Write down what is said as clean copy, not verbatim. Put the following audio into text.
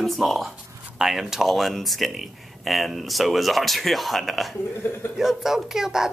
Small. I am tall and skinny, and so is Audrianna. You're so cute, baby.